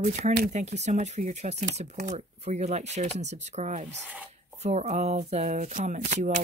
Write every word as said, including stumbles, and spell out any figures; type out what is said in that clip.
Returning, thank you so much for your trust and support, for your likes, shares, and subscribes, for all the comments you all.